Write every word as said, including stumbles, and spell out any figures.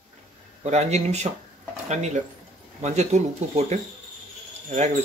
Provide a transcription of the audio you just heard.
ஒரு அஞ்சு நிமிஷம் தண்ணியில் மஞ்சத்தூள் உப்பு போட்டு வேக வச்சு.